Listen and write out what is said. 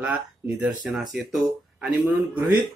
निदर्शनास येतो. आणि म्हणून गृहीत.